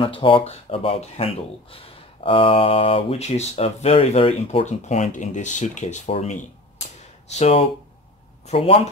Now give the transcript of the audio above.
Talk about handle, which is a very, very important point in this suitcase for me. So from one